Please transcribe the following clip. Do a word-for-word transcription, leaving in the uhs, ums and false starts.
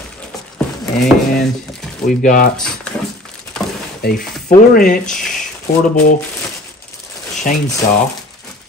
And we've got a four inch portable chainsaw.